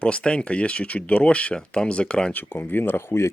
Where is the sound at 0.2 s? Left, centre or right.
Centre.